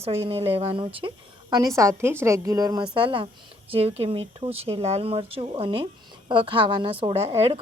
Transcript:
મસળીને લેવાનો છે અને સાથે જ રેગ્યુલર મસાલા જેવું કે મીઠું છે, લાલ મરચું અને ખાવાના સોડા એડ.